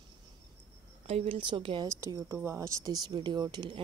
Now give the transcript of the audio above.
I will suggest you to watch this video till